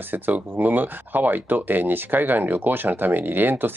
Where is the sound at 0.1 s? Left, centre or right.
Right.